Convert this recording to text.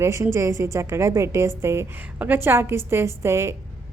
Decoration చేసి చక్కగా పెట్టేస్తే, ఒక చాకిస్తేస్తే.